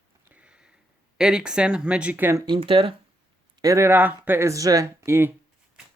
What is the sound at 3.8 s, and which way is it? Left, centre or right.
Speech, right.